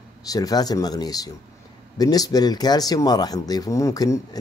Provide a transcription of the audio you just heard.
سلفات المغنيسيوم. بالنسبة للكالسيوم ما راح نضيفه، ممكن.